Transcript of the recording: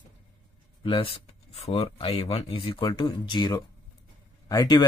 Plus 4I1 is equal to 0. I2.